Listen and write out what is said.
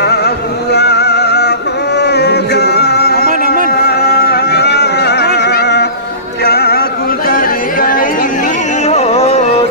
हुआ होगा, अमन अमन क्या गुजर गई।